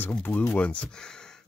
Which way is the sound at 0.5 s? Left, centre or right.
Left.